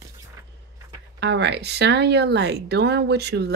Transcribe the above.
All right, shine your light, doing what you